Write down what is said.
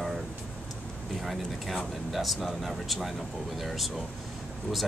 Are behind in the count, and that's not an average lineup over there. So it was.